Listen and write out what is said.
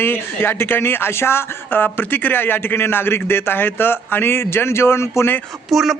या ठिकाणी अशा प्रतिक्रिया या ठिकाणी नागरिक देत आहेत आणि जनजीवन पुणे पूर्ण.